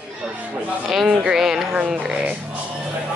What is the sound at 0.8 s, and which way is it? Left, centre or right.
Music, centre.